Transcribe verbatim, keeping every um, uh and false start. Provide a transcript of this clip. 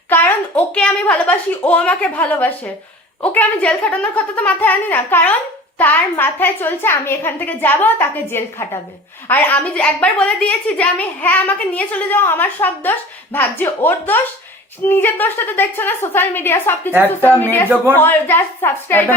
কারণ ওকে আমি ভালোবাসি, ও আমাকে ভালোবাসে। ওকে আমি জেল খাটানোর কথা তো মাথায় আনি না, কারণ তার মাথায় চলছে আমি এখান থেকে যাব, তাকে জেল খাটাবে। আর আমি যে একবার বলে দিয়েছি যে আমি হ্যাঁ আমাকে নিয়ে চলে যাও, আমার সব দোষ, ভাবছি ওর দোষ, নিজের দোষটা তো দেখছো না। সোশ্যাল মিডিয়া সবকিছু, সোশ্যাল একটা মেয়ে মিডিয়া যখন- জাস্ট সাবস্ক্রাইবার।